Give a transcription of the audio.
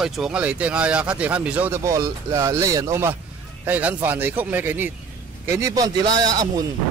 Chuang a lei te ngai a, khatiang khan Mizo te pawh lei an awm a, hei kan van nei khawp mai. Keini pawn ti laia a hmun.